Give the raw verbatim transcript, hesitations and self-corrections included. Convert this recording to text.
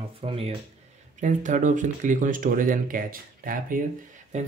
From here. Friends, third option, click on storage and cache, tap here. Friends,